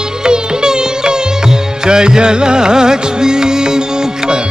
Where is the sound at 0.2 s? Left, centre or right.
Right.